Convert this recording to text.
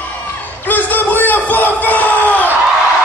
Plus de bruit à fond, à fond.